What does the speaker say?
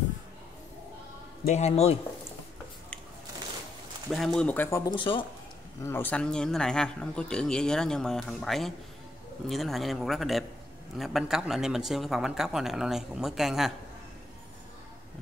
B20. B20 một cái khóa 4 số màu xanh như thế này ha, nó không có chữ nghĩa gì đó nhưng mà hàng 7 như thế này anh em cũng rất là đẹp. Bánh cóc là anh em mình xem cái phần bánh cóc này, này cũng mới căng ha.